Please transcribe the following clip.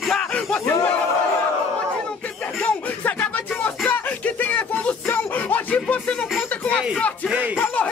Você vai apanhar, hoje não tem perdão. Você acaba de mostrar que tem evolução. Hoje você não conta com a sorte. Falou.